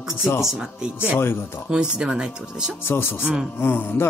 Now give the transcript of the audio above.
くっついてしまっていて、そういうこと。本質ではないってことでしょ。そうそうそう。うん。だ